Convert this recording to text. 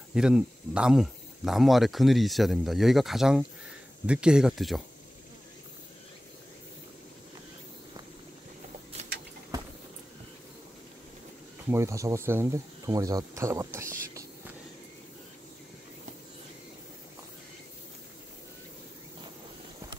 이런 나무 아래 그늘이 있어야 됩니다. 여기가 가장 늦게 해가 뜨죠. 두 마리 다 잡았어야 하는데 두 마리 다 잡았다.